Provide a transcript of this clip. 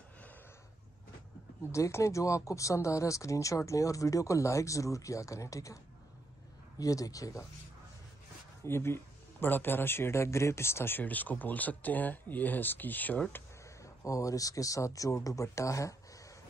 देख लें, जो आपको पसंद आ रहा है स्क्रीनशॉट लें और वीडियो को लाइक ज़रूर किया करें, ठीक है। ये देखिएगा, ये भी बड़ा प्यारा शेड है, ग्रे पिस्ता शेड इसको बोल सकते हैं। ये है इसकी शर्ट और इसके साथ जो दुपट्टा है।